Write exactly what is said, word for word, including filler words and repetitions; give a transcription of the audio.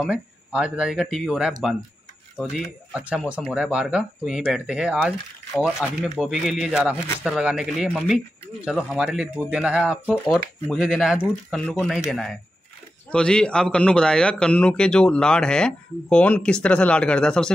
में आज पिताजी का टीवी हो रहा है बंद। तो जी अच्छा मौसम हो रहा है बाहर का, तो यहीं बैठते हैं आज। और अभी मैं बॉबी के लिए जा रहा हूँ बिस्तर लगाने के लिए। मम्मी चलो हमारे लिए दूध देना है आपको और मुझे देना है दूध, कन्नू को नहीं देना है। तो जी अब कन्नू बताएगा कन्नू के जो लाड है कौन किस तरह से लाड करता है। सबसे।